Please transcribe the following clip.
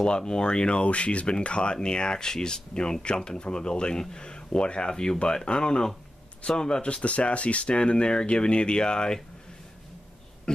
A lot more, you know, she's been caught in the act, she's, you know, jumping from a building, what have you, but I don't know. Something about just the sassy standing there giving you the eye.